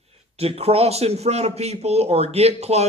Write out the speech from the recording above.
To cross in front of people or get close.